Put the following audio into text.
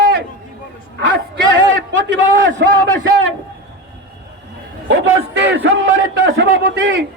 আজকে এই প্রতিবাদ সমাবেশে উপস্থিত সম্মানিত সভাপতি।